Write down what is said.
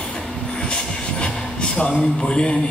સ્વામી બોલ્યા નહીં.